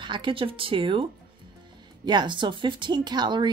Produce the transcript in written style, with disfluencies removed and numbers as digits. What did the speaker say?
Package of 2. Yeah, so 15 calorie.